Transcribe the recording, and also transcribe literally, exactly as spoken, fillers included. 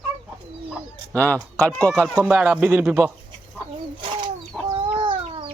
ఆ, కలుపుకో, కలుపుకొని పోయి ఆడ అబ్బి తినిపిపో.